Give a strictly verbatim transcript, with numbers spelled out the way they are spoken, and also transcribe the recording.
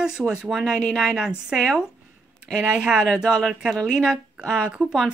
Was one ninety-nine on sale, and I had a dollar Catalina uh, coupon.